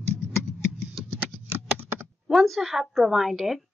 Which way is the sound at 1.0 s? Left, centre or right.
Right.